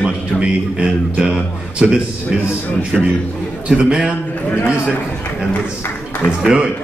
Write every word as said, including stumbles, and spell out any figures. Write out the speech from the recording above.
Much to me, and uh, so this is in tribute to the man and the music, and let's let's do it.